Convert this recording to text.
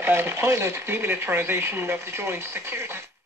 About the pilot demilitarization of the joint security.